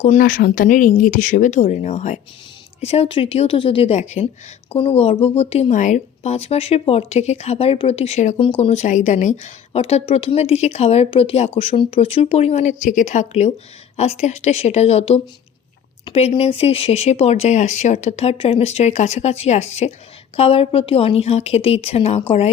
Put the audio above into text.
কন্যা সন্তানের ইঙ্গিত হিসেবে ধরে নেওয়া হয়। এছাড়াও তৃতীয়ত যদি দেখেন, কোনো গর্ভবতী মায়ের 5 মাসের পর থেকে খাবারের প্রতি সেরকম কোনো চাহিদা নেই, অর্থাৎ প্রথমের দিকে খাবারের প্রতি আকর্ষণ প্রচুর পরিমাণে থেকে থাকলেও আস্তে আস্তে সেটা যত প্রেগনেন্সির শেষের পর্যায়ে আসছে, অর্থাৎ থার্ড ট্রাইমেস্টারের কাছাকাছি আসছে, খাবারের প্রতি অনীহা, খেতে ইচ্ছা না করা।